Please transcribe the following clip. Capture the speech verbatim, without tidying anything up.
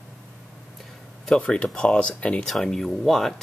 Feel free to pause anytime you want.